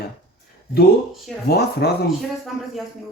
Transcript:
До Ще раз. вас разом. Ще раз вам роз'яснюю.